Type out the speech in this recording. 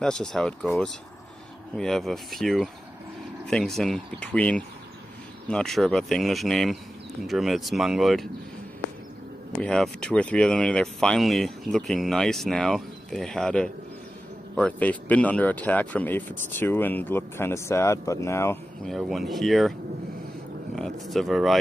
That's just how it goes. We have a few things in between. Not sure about the English name. In German it's Mangold. We have two or three of them and they're finally looking nice now. They had a, or they've been under attack from aphids too and look kind of sad, but now we have one here. That's the variety.